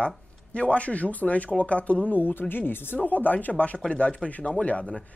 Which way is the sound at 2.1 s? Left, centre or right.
Left.